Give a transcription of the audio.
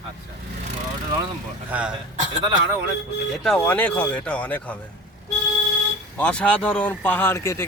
আচ্ছা, ওটা রণথম্বর। হ্যাঁ। এটা তাহলে আরো অনেক হবে। এটা অনেক হবে, এটা অনেক হবে। অসাধারণ পাহাড় কেটে।